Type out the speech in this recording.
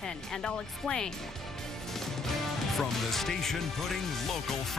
And I'll explain. From the station putting local first.